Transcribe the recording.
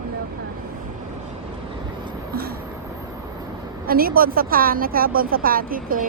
แล้วค่ะ อันนี้บนสะพานนะคะ บนสะพานที่เคย